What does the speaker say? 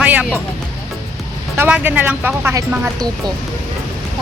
Kaya po. Tawagan na lang po ako kahit mga 2 po.